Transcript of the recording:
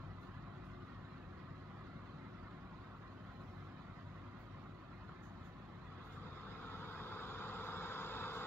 (no speech)